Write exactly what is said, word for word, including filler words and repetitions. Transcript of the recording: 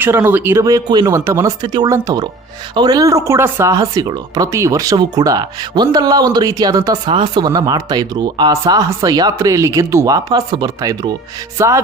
ಅನ್ನೋದು ಇರಬೇಕು ಎನ್ನುವಂಥ ಮನಸ್ಥಿತಿ ಉಳ್ಳಂಥವರು. ಅವರೆಲ್ಲರೂ ಕೂಡ ಸಾಹಸಿಗಳು. ಪ್ರತಿ ವರ್ಷವೂ ಕೂಡ ಒಂದಲ್ಲ ಒಂದು ರೀತಿಯಾದಂಥ ಸಾಹಸವನ್ನ ಮಾಡ್ತಾ ಇದ್ರು. ಆ ಸಾಹಸ ಯಾತ್ರೆಯಲ್ಲಿ ಗೆದ್ದು ವಾಪಸ್ ಬರ್ತಾ ಇದ್ರು. ಸಾವಿರ.